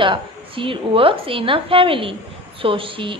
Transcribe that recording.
She works in a family, so she